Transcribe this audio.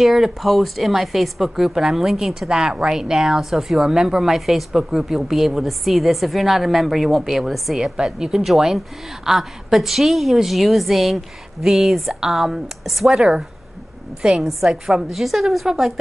Shared a post in my Facebook group, and I'm linking to that right now. So if you're a member of my Facebook group, you'll be able to see this. If you're not a member, you won't be able to see it, but you can join. But she was using these sweater things, like from, she said it was from like